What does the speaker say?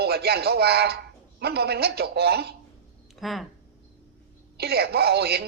กับย่านเขาว่า มันบ่เป็นเงินเจ้าของ ค่ะ ที่แรกว่าเอาเห็น